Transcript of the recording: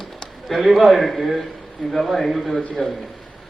தெளிவா இருக்கு. இதெல்லாம் எங்கள்கிட்ட வச்சுக்காதீங்க.